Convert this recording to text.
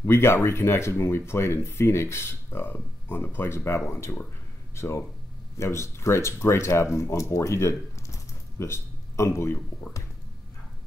We got reconnected when we played in Phoenix on the Plagues of Babylon tour. So that was great. It's great to have him on board. He did this unbelievable work.